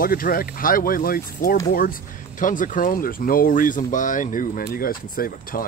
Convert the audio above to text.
Luggage rack, highway lights, floorboards, tons of chrome. There's no reason buy new, man. You guys can save a ton.